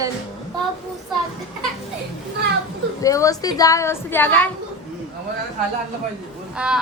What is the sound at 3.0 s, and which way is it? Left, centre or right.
A woman's voice, centre.